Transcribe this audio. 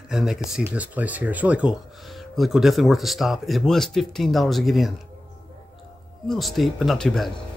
And they could see this place here. It's really cool. Really cool. Definitely worth a stop. It was $15 to get in. A little steep, but not too bad.